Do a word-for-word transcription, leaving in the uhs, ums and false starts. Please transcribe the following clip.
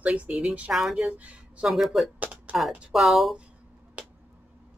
Savings challenges. So I'm gonna put, uh, twelve.